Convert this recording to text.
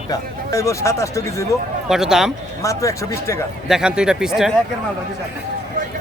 হইব 27 কেজি হইব। কত দাম? মাত্র 120 টাকা। দেখান তো এটা পিসটা। একের মালটা দিতাম।